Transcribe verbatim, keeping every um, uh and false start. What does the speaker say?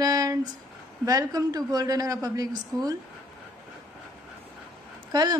Friends, welcome to Golden Era Public School. कल।